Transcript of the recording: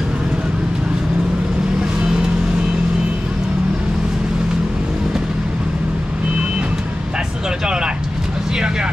来四个人叫了来，四个人。